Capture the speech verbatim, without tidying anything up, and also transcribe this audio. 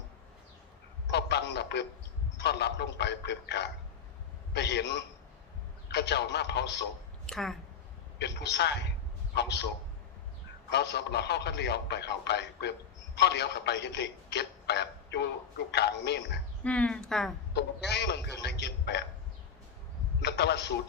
พอปั่นแล้วปึ๊บพอหลับลงไปปึ๊บกะ ไปเห็นเขาเจ้ามาเผาศพ ค่ะ เป็นผู้ชายเผาศพเผาศพแล้วเขาก็เลี้ยวไปเข้าไปปึ๊บพอเลี้ยวเข้าไปเห็นเลขเจ็ดแปดอยู่อยู่กลางเมรุนะ อืม ค่ะ ตัวใหญ่มันเกินเลขเจ็ดแปดแล้วแต่ว่าศูนย์